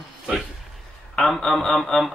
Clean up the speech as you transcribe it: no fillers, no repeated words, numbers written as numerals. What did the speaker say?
Soll ich?